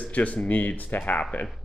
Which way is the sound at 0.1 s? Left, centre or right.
Left.